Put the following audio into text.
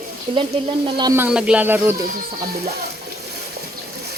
Ilan-ilan na lamang naglalaro doon sa kabila.